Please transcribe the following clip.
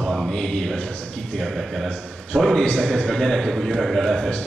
Van, 4 éves lesz, kit érdekel ez. És hogy néztek ezek a gyerekek, hogy öregre lefestve?